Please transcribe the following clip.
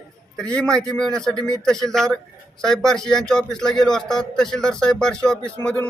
तर ही माहिती मिळवण्यासाठी मी तहसीलदार साहेब बार्शी यांच्या ऑफिसला गेलो असता तहसीलदार साहेब बार्शी ऑफिसमधून.